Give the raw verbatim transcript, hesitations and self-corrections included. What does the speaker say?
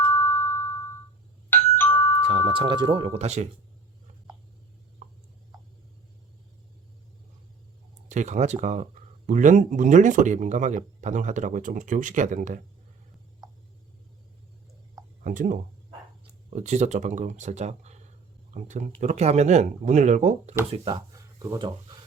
자, 마찬가지로 요거 다시. 저희 강아지가 문, 문 열린 소리에 민감하게 반응하더라고요. 좀 교육시켜야 되는데. 안 짖노? 어, 짖었죠 방금 살짝. 아무튼 이렇게 하면은 문을 열고 들어올 수 있다, 그거죠.